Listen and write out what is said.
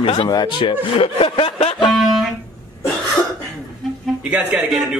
Me some of that shit. You guys gotta get a new